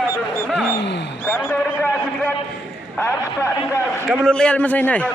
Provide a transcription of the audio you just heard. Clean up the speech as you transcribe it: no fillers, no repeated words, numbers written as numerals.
Ka blu lial ma sai nai.